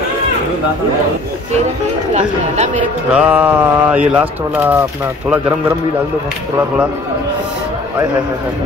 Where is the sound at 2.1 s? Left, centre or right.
Right.